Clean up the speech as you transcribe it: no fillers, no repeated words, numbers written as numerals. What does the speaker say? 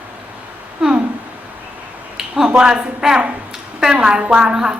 ของปูอัดสิแป้งหลายกว่านะคะ